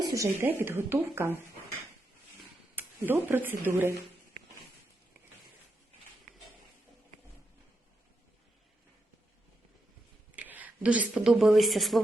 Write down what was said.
Ось уже йде підготовка до процедури. Дуже сподобалися слова.